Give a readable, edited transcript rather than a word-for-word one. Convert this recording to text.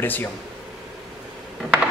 Presión.